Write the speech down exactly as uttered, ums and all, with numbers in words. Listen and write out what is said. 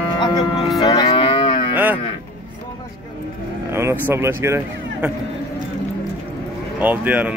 Ha? Uni hisoblash kerak. Olti yarim.